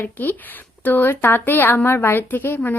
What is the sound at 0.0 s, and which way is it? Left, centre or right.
Speech, left.